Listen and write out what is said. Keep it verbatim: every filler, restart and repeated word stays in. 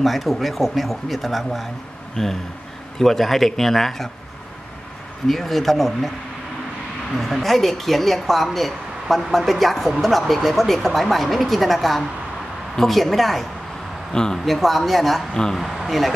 หมายถูกเลขหกเนี่ยหกสิบเอ็ดตารางวาเนี่ย เออที่ว่าจะให้เด็กเนี่ยนะ ครับ อันนี้ก็คือถนนเนี่ย ให้เด็กเขียนเรียงความเนี่ยมันมันเป็นยาขมสำหรับเด็กเลยเพราะเด็กสมัยใหม่ไม่มีจินตนาการ เขาเขียนไม่ได้ อืม เรียงความเนี่ยนะ อืม นี่แหละ